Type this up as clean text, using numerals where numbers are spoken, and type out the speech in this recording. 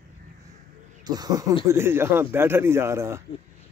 तो मुझे यहाँ बैठा नहीं जा रहा।